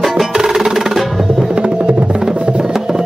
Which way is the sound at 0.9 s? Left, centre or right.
Centre.